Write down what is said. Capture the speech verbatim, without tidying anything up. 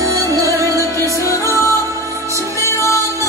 널 느낄수록 신비로운.